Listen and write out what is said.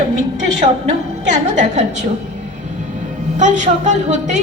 মিথ্যে স্বপ্ন কেন দেখাচ্ছ? কাল সকাল হতেই।